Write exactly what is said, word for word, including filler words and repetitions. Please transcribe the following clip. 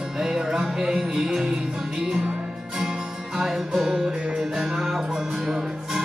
They are rocking easily. I am older than I once was.